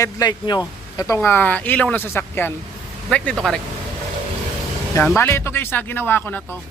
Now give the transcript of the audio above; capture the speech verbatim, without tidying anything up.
Headlight nyo. Itong ah, ilaw na sasakyan. Rek dito ka, Rek. Yan. Bali ito guys, ah, ginawa ko na to.